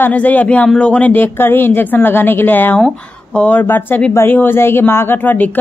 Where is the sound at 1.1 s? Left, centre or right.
Left.